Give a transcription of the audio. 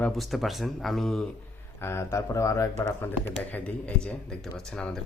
বুঝতে পারছেন। আমি তারপরেও আরও একবার আপনাদেরকে দেখাই দিই। এই যে দেখতে পাচ্ছেন আমাদের।